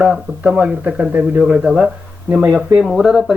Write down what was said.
ಉತ್ತಮವಾಗಿರ್ತಕ್ಕಂಥ ವಿಡಿಯೋಗಳಿದ್ದಾವೆ. ನಿಮ್ಮ FA 3ರ.